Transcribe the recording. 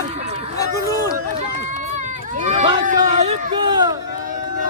بادشاهه هڪ.